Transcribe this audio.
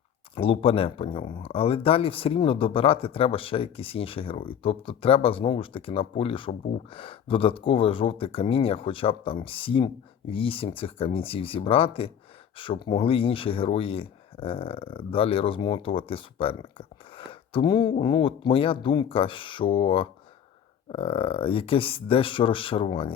лупане по ньому. Але далі все рівно добирати треба ще якісь інші герої. Тобто треба знову ж таки на полі, щоб був додаткове жовте каміння, хоча б там 7-8 цих камінців зібрати, щоб могли інші герої далі розмотувати суперника. Тому, ну, от моя думка, що якесь дещо розчарування.